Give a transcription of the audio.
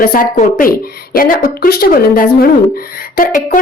प्रसाद कोळपे यांना उत्कृष्ट गोलंदाज म्हणून, तर